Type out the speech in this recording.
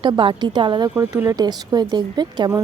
একটা বাটিতে আলাদা করে তুলে টেস্ট করে দেখবেন কেমন।